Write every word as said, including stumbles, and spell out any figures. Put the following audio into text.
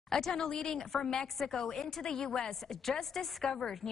A tunnel leading from Mexico into the U S just discovered.